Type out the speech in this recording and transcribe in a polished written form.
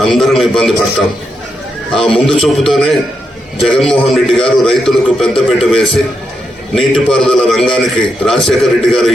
అందరం ఇబ్బంది పడతాం. ఆ ముందు చూపుతోనే జగన్మోహన్ రెడ్డి గారు రైతులకు పెద్దపీట వేసి నీటిపారుదల రంగానికి రాజశేఖర రెడ్డి గారు.